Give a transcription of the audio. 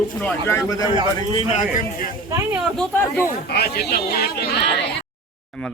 કઈ નહીં, અડધું તો અડધું. એમાં.